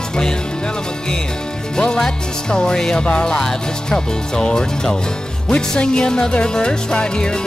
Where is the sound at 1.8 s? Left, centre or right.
Centre.